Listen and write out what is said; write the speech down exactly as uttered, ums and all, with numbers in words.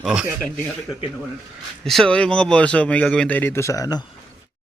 Oh. Kaya hindi nga kita kinuha. So, yung mga boss, so may gagawin tayo dito sa ano.